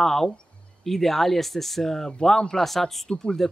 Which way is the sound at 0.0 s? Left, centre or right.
Centre.